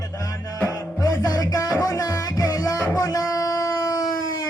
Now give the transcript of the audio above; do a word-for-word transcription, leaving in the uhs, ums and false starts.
जर का गुन्हा केला पुन्हा.